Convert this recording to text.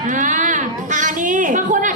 นี่ บางคนอาจ